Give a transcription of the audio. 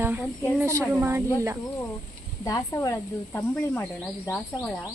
ಇನ್ನೂ ಶುರು ಮಾಡಲಿಲ್ಲ. ದಾಸವಾಳದ್ದು ತಂಬುಳಿ ಮಾಡೋಣ. ಅದು ದಾಸವಾಳ.